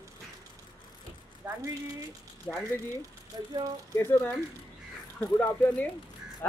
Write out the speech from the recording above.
Janhvi ji. Janhvi ji. कैसे हो? कैसे हो ma'am? Good afternoon.